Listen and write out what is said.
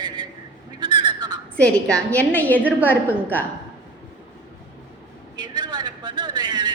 மிதுன லக்னம். சரிக்கா, என்ன எதிர்பார்ப்புங்கக்கா? எதிர்பார்ப்பு வந்து ஒரு